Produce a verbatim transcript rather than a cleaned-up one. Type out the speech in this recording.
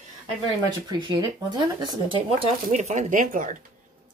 I very much appreciate it. Well, damn it, this is gonna take more time for me to find the damn card.